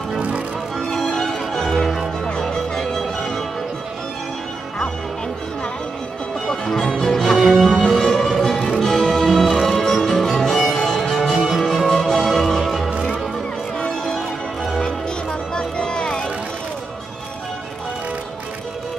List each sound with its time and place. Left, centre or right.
0.7 s music: centre
2.5 s music: centre
6.4 s music: centre
12.9 s music: right
14.0 s music: centre